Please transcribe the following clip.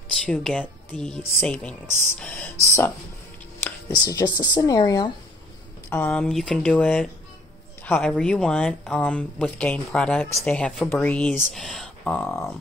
To get the savings. So this is just a scenario. You can do it however you want. With Gain products, they have Febreze.